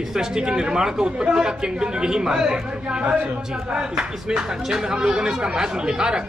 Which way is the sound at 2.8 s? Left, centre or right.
Right.